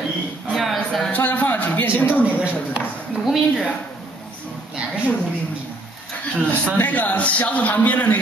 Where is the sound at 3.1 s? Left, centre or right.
Centre.